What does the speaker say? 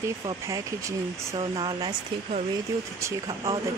For packaging, so now let's take a radio to check all the